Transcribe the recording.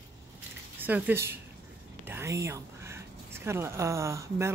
So this, damn, it's got a metal.